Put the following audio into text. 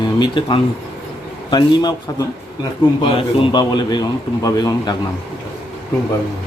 মৃত তানজিমা খাতুন। না, টুম্পা বেগম। টুম্পা বলে বেগম, টুম্পা বেগম ডাকনাম। টুম্পা বেগম।